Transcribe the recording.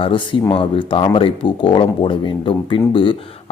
அரிசி மாவில் தாமரைப்பூ கோலம் போட வேண்டும். பின்பு